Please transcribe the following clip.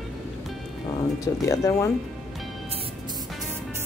On to the other one.